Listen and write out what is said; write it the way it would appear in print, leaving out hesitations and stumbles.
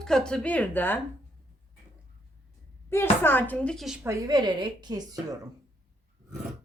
Katı birden 1 santim dikiş payı vererek kesiyorum.